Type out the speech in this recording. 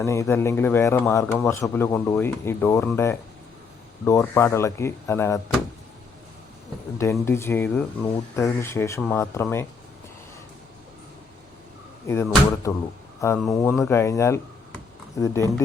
ഇതല്ലെങ്കിൽ വേറെ മാർഗം വർക്ക്ഷോപ്പിൽ കൊണ്ടുപോയി ഈ ഡോറിന്റെ ഡോർ പാഡ് ഇളക്കി അതിനകത്ത് ഡെൻറ്റ് ചെയ്ത് നൂത്തതിന് ശേഷം മാത്രമേ ഇത് നൂരത്തുള്ളൂ. ആ നൂന്ന് കഴിഞ്ഞാൽ ഇത് ഡെൻറ്റ്.